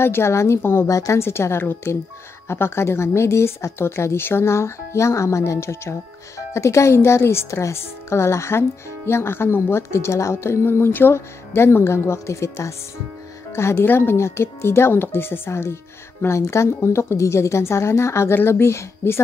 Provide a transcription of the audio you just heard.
Jalani pengobatan secara rutin, apakah dengan medis atau tradisional yang aman dan cocok. Ketiga, hindari stres, kelelahan yang akan membuat gejala autoimun muncul dan mengganggu aktivitas. Kehadiran penyakit tidak untuk disesali, melainkan untuk dijadikan sarana agar lebih bisa.